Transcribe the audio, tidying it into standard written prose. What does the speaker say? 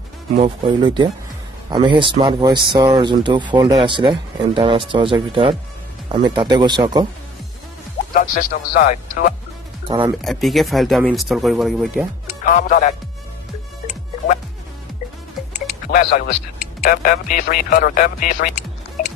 Move কৰিলোঁ। এতিয়া আমি সেই স্মাৰ্ট ভইচৰ যোনটো ফল্ডাৰ আছিলে ইণ্টাৰনেল ষ্ট'ৰেজৰ ভিতৰত, আমি তাতে গৈছোঁ আকৌ। Dot system Z 2. কাৰণ আমি APK ফাইলটো আমি ইনষ্টল কৰিব লাগিব এতিয়া। Com dot act. Class I list. MP3 cutter MP3.